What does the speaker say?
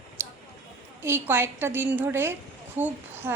এই কয়েকটা দিন ধরে খুব